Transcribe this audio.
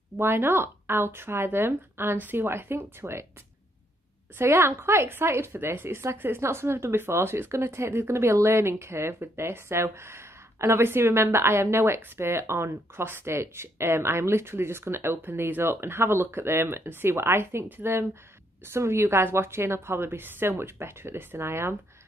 Why not? I'll try them and see what I think to it. So yeah, I'm quite excited for this. It's like, it's not something I've done before, so it's going to take, there's going to be a learning curve with this. So, and obviously remember, I am no expert on cross stitch. I'm literally just going to open these up and have a look at them and see what I think to them. Some of you guys watching will probably be so much better at this than I am.